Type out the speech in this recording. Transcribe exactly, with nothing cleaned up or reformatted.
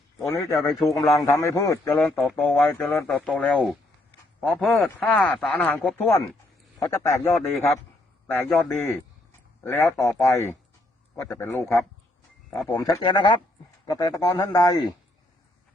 ตัวนี้จะไปชูกำลังทำให้พืชเจริญเติบโตไวเจริญเติบโตเร็ว พอพืชถ้าสารอาหารครบถ้วนเขาจะแตกยอดดีครับ แตกยอดดี แล้วต่อไป ก็จะเป็นลูกครับ ครับผมชัดเจนนะครับ เกษตรกรท่านใด